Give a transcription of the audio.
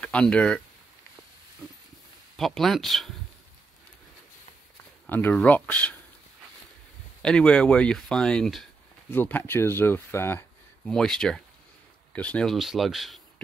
Under pot plants, under rocks, anywhere where you find little patches of moisture, because snails and slugs